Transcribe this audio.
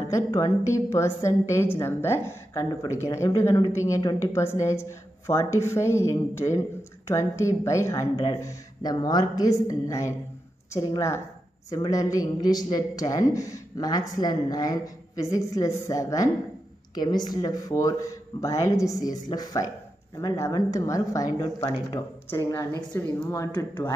20% நம்ம கண்டுபிடிக்கணும். எப்படி கண்டுபிடிப்பீங்க? 20%, 45 into 20 by 100. The mark is 9. சரிங்களா? சிமிலர்லி இங்கிலீஷில் 10, மேக்ஸில் 9, ஃபிசிக்ஸில் 7, கெமிஸ்ட்ரியில் 4, பயாலஜி சிஎஸில் 5. நம்ம 11th mark find out பண்ணிட்டோம். சரிங்களா? Next we move on to 12.